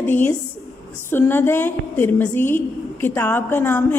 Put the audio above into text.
हदीस सुनन तिर्मिज़ी किताब का नाम है।